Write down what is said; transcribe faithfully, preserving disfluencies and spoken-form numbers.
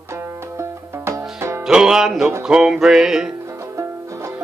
Don't want no cornbread.